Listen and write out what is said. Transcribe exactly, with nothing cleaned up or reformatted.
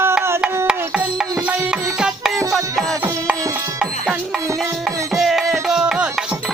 காதல் பெண்மை கட்டுப்பட்டது, கண்ணில் ஏதோ.